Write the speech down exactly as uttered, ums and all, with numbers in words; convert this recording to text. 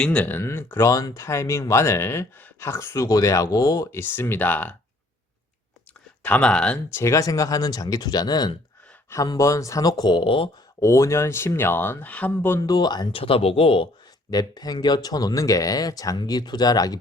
있는 그런 타이밍만을 학수고대하고 있습니다. 다만 제가 생각하는 장기 투자는 한번 사놓고 오 년, 십 년 한 번도 안 쳐다보고 내팽겨쳐 놓는 게 장기 투자라기.